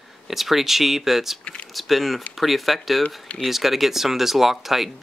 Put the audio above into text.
It's pretty cheap. It's been pretty effective. You just got to get some of this Loctite.